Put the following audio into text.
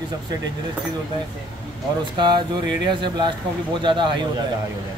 सबसे डेंजरस चीज़ होता है और उसका जो रेडियस है ब्लास्ट का भी बहुत ज़्यादा हाई होता है।